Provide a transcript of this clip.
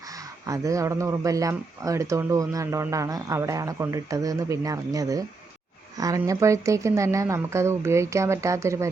അത് അവിടെ നിന്ന് ഉറുമ്പെല്ലാം എടുത്തുകൊണ്ട് പോകുന്നത് കണ്ടുകൊണ്ടാണ് അവിടെയാണ് കൊണ്ടിട്ടത് എന്ന് പിന്നെ അറിഞ്ഞത്. അറിഞ്ഞപ്പോഴത്തേക്കും തന്നെ നമുക്കത് ഉപയോഗിക്കാൻ പറ്റാത്തൊരു.